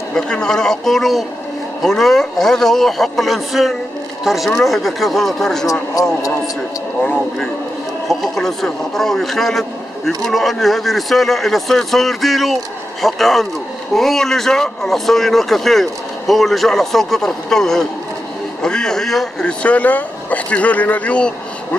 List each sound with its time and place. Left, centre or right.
0.1 s speech: centre
6.0 s speech: left
8.1 s speech: centre
19.4 s speech: centre